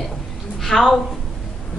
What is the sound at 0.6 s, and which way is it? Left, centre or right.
Speech, centre.